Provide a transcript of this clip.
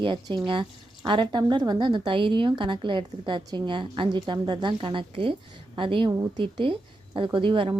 ஊற்றியாச்சுங்க. அரை டம்ளர் வந்து அந்த தயிரையும் கணக்கில் எடுத்துக்கிட்டாச்சுங்க. 5 டம்ளர் தான் கணக்கு. அதையும் ஊற்றிட்டு அது கொதி வரும்.